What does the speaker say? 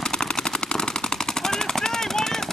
What do you see? What do you